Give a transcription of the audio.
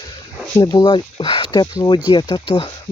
Не була тепло одіта, то.